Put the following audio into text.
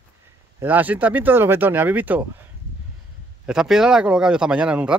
El asentamiento de los vettones, ¿habéis visto? Esta piedra la he colocado yo esta mañana en un rato.